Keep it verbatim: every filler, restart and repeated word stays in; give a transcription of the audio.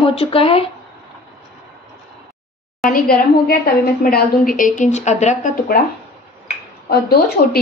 हो चुका है, पानी गर्म हो गया। तभी मैं इसमें डाल दूंगी एक इंच अदरक का टुकड़ा और दो छोटी।